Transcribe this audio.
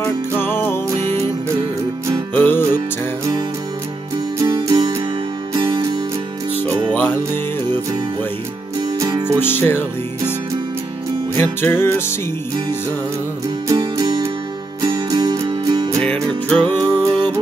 Calling her uptown. So I live and wait for Shelley's winter season, when her trouble.